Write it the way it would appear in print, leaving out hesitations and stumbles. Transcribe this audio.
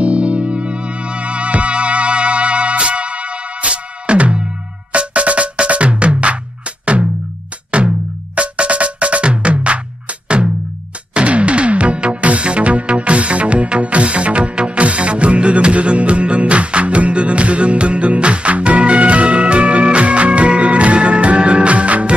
(no speech)